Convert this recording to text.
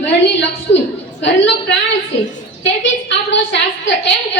ઘરની લક્ષ્મી, ઘરનો પ્રાણ છે. તેથી જ આપણો શાસ્ત્ર એમ.